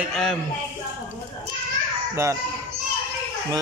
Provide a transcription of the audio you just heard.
អែមបាទ។